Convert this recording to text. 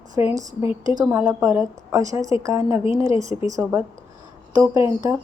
Friends, भेटते तुम्हाला परत अशाच एका नवीन रेसिपीसोबत. तोपर्यंत.